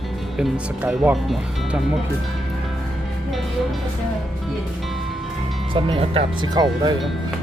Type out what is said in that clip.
เป็นสกายวอล์กเนาะจำบ่ผิด ซันนี่อากาศสิเข้าได้นะ